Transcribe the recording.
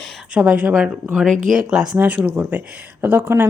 সবাই সবার ঘরে গিয়ে ক্লাস নেওয়া শুরু করবে। ততক্ষণ।